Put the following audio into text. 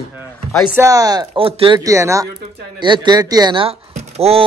ऐसा वो 30 है ना, ये 30 है ना, वो।